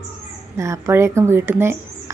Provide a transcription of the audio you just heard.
അപ്പോഴേക്കും വീട്ടിൽ നിന്ന്.